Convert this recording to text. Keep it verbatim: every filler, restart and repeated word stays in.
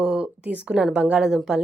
తీసుకున్నాను బంగాళాదుంపల్ని.